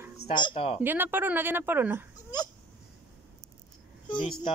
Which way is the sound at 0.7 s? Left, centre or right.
Centre.